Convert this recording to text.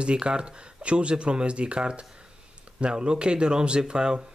SD card, choose it from SD card. Now locate the ROM zip file.